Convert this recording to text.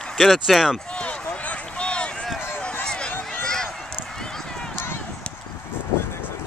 Get it, Sam.